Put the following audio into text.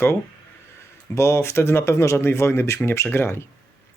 Bo wtedy na pewno żadnej wojny byśmy nie przegrali.